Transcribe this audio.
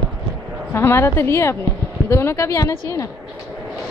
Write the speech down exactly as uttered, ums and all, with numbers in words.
हमारा तो लिए आपने, दोनों का भी आना चाहिए ना।